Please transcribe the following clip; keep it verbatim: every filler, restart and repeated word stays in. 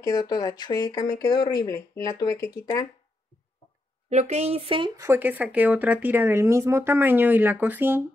Quedó toda chueca, me quedó horrible y la tuve que quitar. Lo que hice fue que saqué otra tira del mismo tamaño y la cosí.